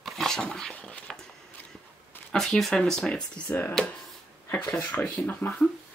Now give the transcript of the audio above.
Ich schau mal. Auf jeden Fall müssen wir jetzt diese Hackfleischröllchen noch machen.